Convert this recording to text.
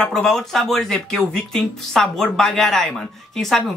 Pra provar outros sabores aí, porque eu vi que tem sabor bagarai, mano. Quem sabe um